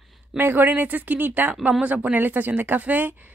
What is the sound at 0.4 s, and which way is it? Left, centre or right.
Speech, right.